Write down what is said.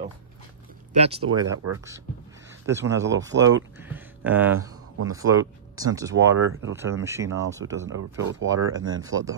So that's the way that works. This one has a little float. When the float senses water, it'll turn the machine off so it doesn't overfill with water and then flood the